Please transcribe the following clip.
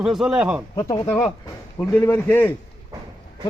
চলে এখন। সত্য কথা, হোম ডেলিভারি খেয়ে।